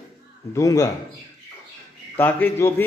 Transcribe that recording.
दूंगा, ताकि जो भी।